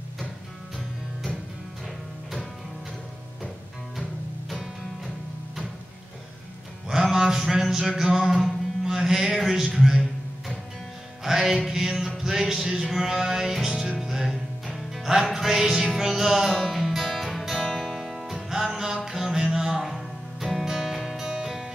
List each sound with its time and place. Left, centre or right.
6.9 s a sound: centre
8.0 s mantra: centre
9.8 s a man's voice: centre
11.2 s music: centre
17.6 s music: centre
17.9 s music: centre